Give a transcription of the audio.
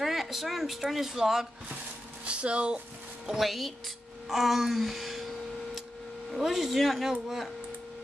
Sorry I'm starting this vlog so late. I really just do not know what.